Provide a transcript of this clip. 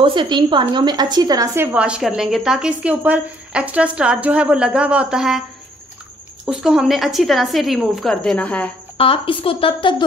2 से 3 पानियों में अच्छी तरह से वॉश कर लेंगे ताकि इसके ऊपर एक्स्ट्रा स्टार्च जो है वो लगा हुआ होता है उसको हमने अच्छी तरह से रिमूव कर देना है। आप इसको तब तक।